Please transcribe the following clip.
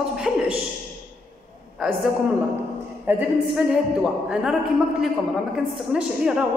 بحال العش، أعزكم الله. هذا بالنسبة لهاد الدواء، أنا راه كيما قلت لكم راه ما كنستغناش عليه، راه.